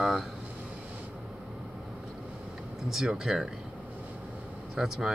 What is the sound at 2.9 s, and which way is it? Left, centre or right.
Speech, centre.